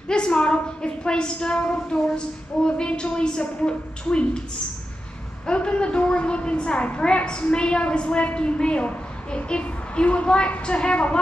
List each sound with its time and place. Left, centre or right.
0.1 s a sound: left
1.6 s a woman's voice: left
5.5 s a woman's voice: left